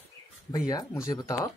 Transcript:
भैया मुझे बताओ।